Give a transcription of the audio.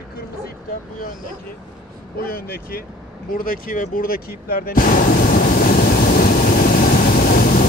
Kırmızı ipten bu yöndeki, bu yöndeki, buradaki ve buradaki iplerden.